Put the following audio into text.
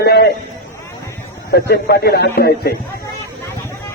सचिन पाटील आत जायचे.